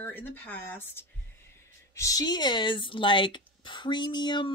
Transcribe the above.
In the past, she is like premium.